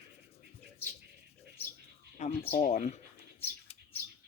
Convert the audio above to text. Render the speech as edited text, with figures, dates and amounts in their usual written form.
อัมพร